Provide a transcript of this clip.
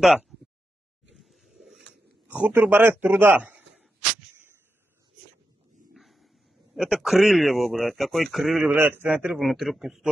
Хутор Борец Труда. Это крылья его, блядь. Какой крылья, блядь, смотри, внутри пустой.